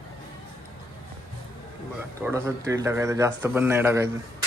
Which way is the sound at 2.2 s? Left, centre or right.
Centre.